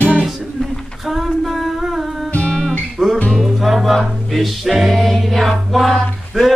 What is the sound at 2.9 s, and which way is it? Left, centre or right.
Music, centre.